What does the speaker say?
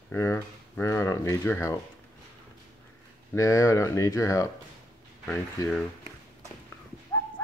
Yeah, no, I don't need your help. No, I don't need your help. Thank you.